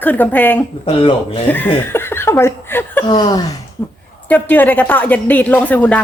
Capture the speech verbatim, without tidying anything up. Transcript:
ขึ้นกำแพง ตลกเลย จบเจือในกระเตาะอย่าดีดลงใส่หูดัง.